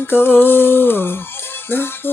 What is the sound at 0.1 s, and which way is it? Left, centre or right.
Music, left.